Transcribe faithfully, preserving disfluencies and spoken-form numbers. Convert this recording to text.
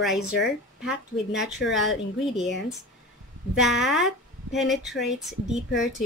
Moisturizer packed with natural ingredients that penetrates deeper to